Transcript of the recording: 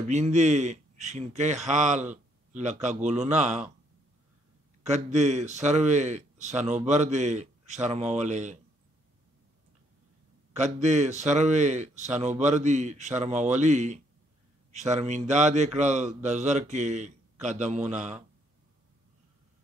جبین دې شینکی خال لکه ګلونه، قد دې سروې صنوبر دې شرمولی. قد دې سروې صنوبر دي شرمولي، شرمنده دې کړل د زرکې قدمونه.